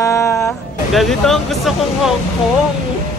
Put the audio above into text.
Ganito ang gusto kong Hong Kong.